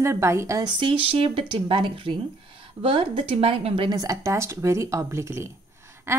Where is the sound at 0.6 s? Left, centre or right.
Right.